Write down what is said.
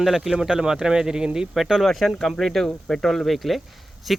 వందల కిలోమీటర్లు మాత్రమే తిరిగింది. Petrol version, complete petrol వెహికలే.